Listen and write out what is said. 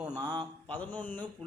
11.